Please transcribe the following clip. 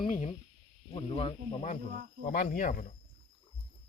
มีหินพุ่นอยู่ว่าประมาณพุ่นประมาณเฮียพุ่นน่ะ